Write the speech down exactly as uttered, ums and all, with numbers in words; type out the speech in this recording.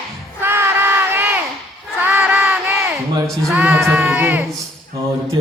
사랑해, 사랑해. 정말 진심으로 감사드리고 어, 이렇게.